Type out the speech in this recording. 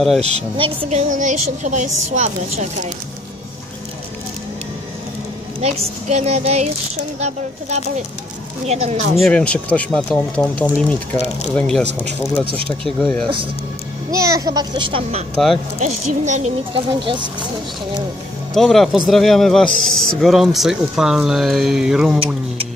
Generation. Next Generation chyba jest słaby, czekaj. Next Generation Double Trouble 1 na 8. Nie wiem, czy ktoś ma tą limitkę węgierską, czy w ogóle coś takiego jest. Nie, chyba ktoś tam ma. Tak? Jakaś dziwna limitka węgierska, jeszcze nie wiem. Dobra, pozdrawiamy Was z gorącej, upalnej Rumunii.